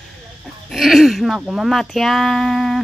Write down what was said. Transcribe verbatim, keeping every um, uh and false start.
Nó cũng mà mà thia.